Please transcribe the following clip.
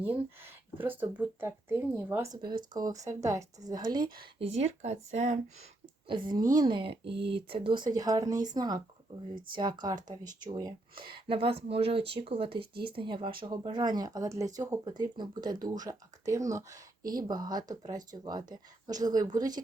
І просто будьте активні, і вас обов'язково все вдасться. Взагалі, зірка — це зміни, і це досить гарний знак, ця карта віщує. На вас може очікувати здійснення вашого бажання, але для цього потрібно буде дуже активно і багато працювати. Можливо, і будуть.